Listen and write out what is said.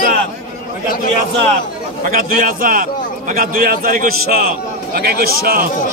পাকা 2000, পাকা 2000, পাকা 2000, 2100, পাকা 2100।